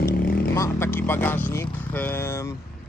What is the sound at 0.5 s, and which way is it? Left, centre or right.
Speech, centre.